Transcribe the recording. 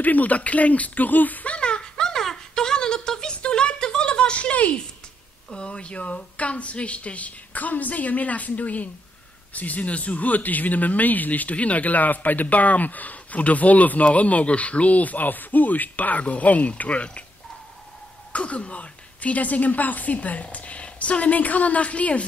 Op eemol dat Klengst geruff. Mama, Mama, dohannen op der Wiss, do leit de Wollef a schléift! Oh jo, ganz richteg. Komm séier, mir lafen dohin. Si sinn esou huerteg wéi nëmme méiglech dohinner gelaf bei de Bam, wou de Wollef nach ëmmer geschlof a fuerchtbar geronkt huet. Kuck emol, wéi et a sengem Bauch wibbelt. Solle meng Kanner nach liewen?